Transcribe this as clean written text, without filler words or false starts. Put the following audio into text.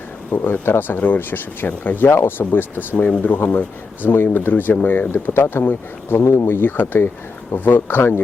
Тараса Григоровича Шевченка. Я особисто з моїми друзями-депутатами плануємо їхати в Канів.